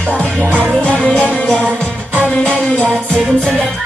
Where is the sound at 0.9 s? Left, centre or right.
Left.